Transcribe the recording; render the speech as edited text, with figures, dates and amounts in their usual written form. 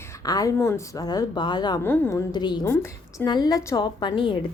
ஆல்மோண்ட்ஸ், அதாவது பாதாமும் முந்திரியும் நல்லா சாப் பண்ணி எடுத்து.